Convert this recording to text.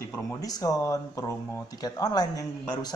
Promo diskon, promo tiket online yang baru.